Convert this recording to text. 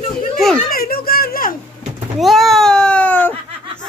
Dali, lugar lang. Wow!